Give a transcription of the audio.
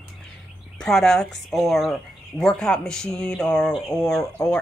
products or workout machine or